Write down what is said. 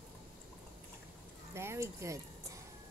Very good.